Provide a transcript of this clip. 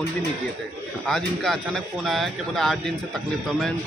भी नहीं किए थे। आज इनका अचानक फ़ोन आया कि बोला 8 दिन से तकलीफ, तो मैं।